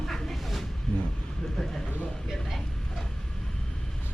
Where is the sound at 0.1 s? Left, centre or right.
Centre.